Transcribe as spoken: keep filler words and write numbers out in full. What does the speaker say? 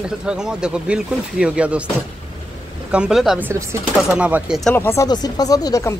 थोड़ा घुमाओ, देखो बिल्कुल फ्री हो गया दोस्तों, कंप्लीट। अभी सिर्फ सीट फंसाना बाकी है। चलो फंसा दो, सीट फंसा दो इधर।